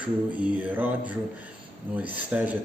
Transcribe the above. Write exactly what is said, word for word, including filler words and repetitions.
І раджу ось, стежити.